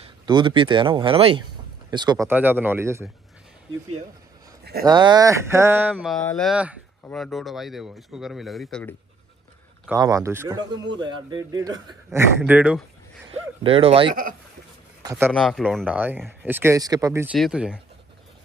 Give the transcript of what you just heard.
दूध पीते हैं ना वो, है ना भाई, इसको पता है, ज़्यादा नॉलेज है इसे। यूपी है। माल है अपना डोडो भाई, देखो इसको गर्मी लग रही तगड़ी, कहाँ बांधो इसको? डेढ़ो भाई खतरनाक लौंडा है। इसके पपी चाहिए तुझे?